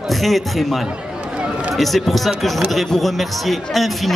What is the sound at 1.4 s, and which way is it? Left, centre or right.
Run, right.